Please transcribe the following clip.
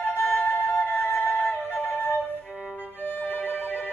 (no speech)